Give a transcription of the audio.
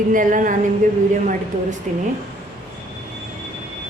ಇದನ್ನೆಲ್ಲ ನಾನು ನಿಮಗೆ ವೀಡಿಯೋ ಮಾಡಿ ತೋರಿಸ್ತೀನಿ.